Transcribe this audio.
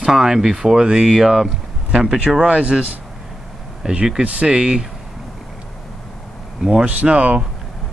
Time before the temperature rises. As you can see, more snow.